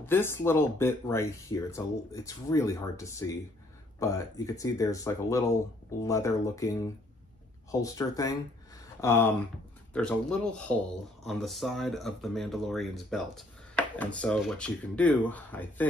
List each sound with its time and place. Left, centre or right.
0.0 s speech: centre